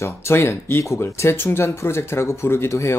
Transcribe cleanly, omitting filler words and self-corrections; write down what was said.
저희는 이 곡을 재충전 프로젝트라고 부르기도 해요.